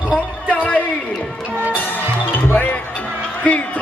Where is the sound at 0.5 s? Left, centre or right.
Left.